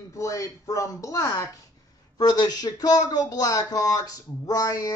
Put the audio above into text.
Plate from Black for the Chicago Blackhawks, Ryan.